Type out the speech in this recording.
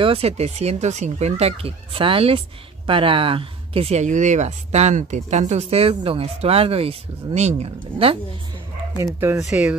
750 quetzales para que se ayude bastante, tanto usted, don Estuardo y sus niños, ¿verdad? Entonces